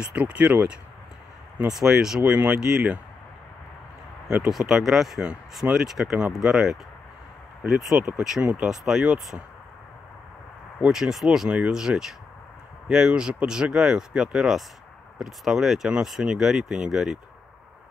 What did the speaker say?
Инструктировать на своей живой могиле эту фотографию. Смотрите, как она обгорает. Лицо-то почему-то остается. Очень сложно ее сжечь. Я ее уже поджигаю в пятый раз. Представляете, она все не горит и не горит.